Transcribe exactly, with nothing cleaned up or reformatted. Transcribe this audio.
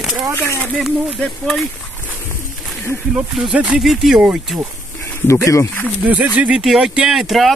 A entrada é mesmo depois do quilômetro duzentos e vinte e oito. Do quilômetro duzentos e vinte e oito tem a entrada.